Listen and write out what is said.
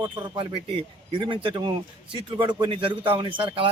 కోట్ల రూపాయలు పెట్టి నిర్మించటము, సీట్లు కూడా కొన్ని జరుగుతా ఉన్నాయి సార్.